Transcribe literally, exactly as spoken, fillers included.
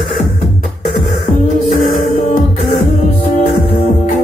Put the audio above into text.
(no speech)